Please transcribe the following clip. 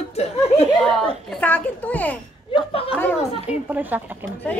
Sa akin to eh. Ayun pala sa akin.